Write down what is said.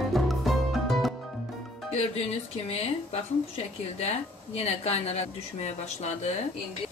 Gördüyünüz kimi, baxın bu şəkildə yenə qaynara düşməyə başladı. İndi